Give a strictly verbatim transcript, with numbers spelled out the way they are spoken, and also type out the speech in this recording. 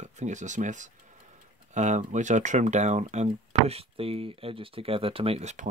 I think it's a Smith's, um, which I trimmed down and pushed the edges together to make this point.